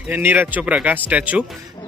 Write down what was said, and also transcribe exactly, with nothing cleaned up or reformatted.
ये नीरज चोपड़ा का स्टैचू।